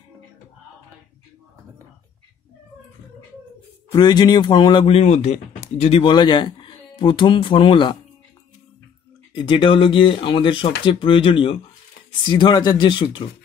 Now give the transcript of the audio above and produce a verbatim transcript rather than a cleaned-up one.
প্রয়োজনীয় ফর্মুলাগুলির মধ্যে যদি বলা যায়, প্রথম ফর্মুলা যেটা হলো গিয়ে আমাদের সবচেয়ে প্রয়োজনীয়, শ্রীধর আচার্যের সূত্র।